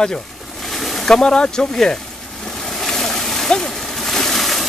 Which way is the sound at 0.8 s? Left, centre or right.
Centre.